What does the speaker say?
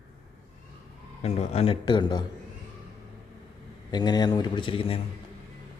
കണ്ടോ ആ നെട്ട് കണ്ടോ എങ്ങനെയാണ് ഊരി പിടിച്ചിരിക്കുന്നതെന്ന്.